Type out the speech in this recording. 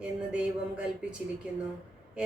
എന്ന് ദൈവം കൽപ്പിച്ചിരിക്കുന്നു.